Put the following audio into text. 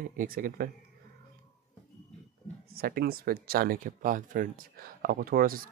एक second friend, settings पे जाने के बाद फ्रेंड्स आपको थोड़ा सा।